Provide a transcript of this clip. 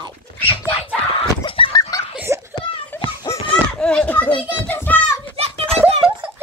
Ich kann nicht.